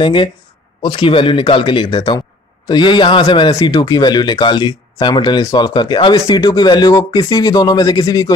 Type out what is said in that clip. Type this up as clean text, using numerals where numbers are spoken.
देंगे, उसकी वैल्यू निकाल के लिख देता हूँ। तो ये यहाँ से मैंने C2 की वैल्यू निकाल ली साइमल्टेनियसली सॉल्व करके। अब इस C2 की वैल्यू को किसी भी दोनों में से किसी भी।